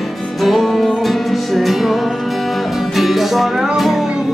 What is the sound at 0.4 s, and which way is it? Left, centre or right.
Music, centre.